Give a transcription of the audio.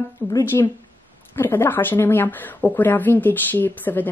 Blugii, cred că de la H&M i-am o curea vintage și se vede.